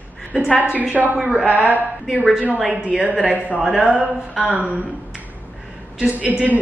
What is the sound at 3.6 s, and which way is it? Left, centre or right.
Speech, centre.